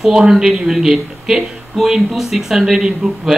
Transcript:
400 you will get. Okay, 2 into 600 into 12.